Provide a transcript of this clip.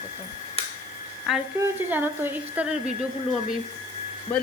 আর কি হয়েছে জানো তো, ইফতারের ভিডিওগুলো আমি।